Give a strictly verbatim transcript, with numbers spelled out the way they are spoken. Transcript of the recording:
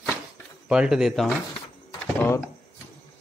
पलट देता हूँ और।